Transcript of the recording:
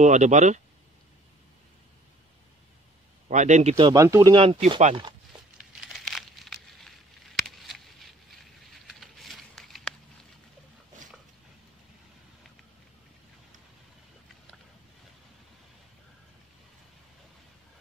Ada bara. Right, then kita bantu dengan tiupan.